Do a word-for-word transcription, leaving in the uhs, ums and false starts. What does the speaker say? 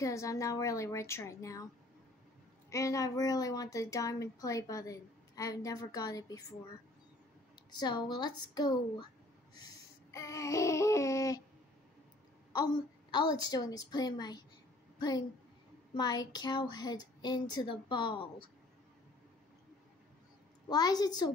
Because I'm not really rich right now. And I really want the diamond play button. I've never got it before. So let's go. Um, all it's doing is putting my putting my cow head into the ball. Why is it so